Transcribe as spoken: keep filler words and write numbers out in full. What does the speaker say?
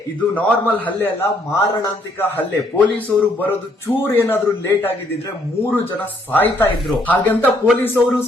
ಇದು ನಾರ್ಮಲ್ ಹಲ್ಲೆ ಅಲ್ಲ, ಮಾರಣಾಂತಿಕ ಹಲ್ಲೆ. ಪೊಲೀಸರು ಬರೋದು ಚೂರ್ ಏನಾದ್ರೂ ಲೇಟ್ ಆಗಿದ್ದಿದ್ರೆ ಮೂರು ಜನ ಸಾಯ್ತಾ ಇದ್ರು. ಹಾಗಂತ ಪೊಲೀಸವರು.